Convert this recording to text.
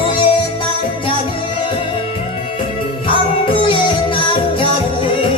남자는, 항구의 남자는.